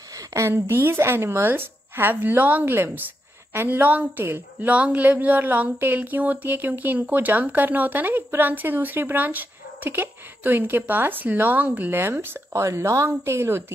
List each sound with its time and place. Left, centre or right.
0.3 s a woman's voice: right
12.5 s a woman's voice: right